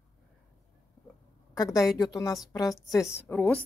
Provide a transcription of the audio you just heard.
Когда идет у нас процесс роста.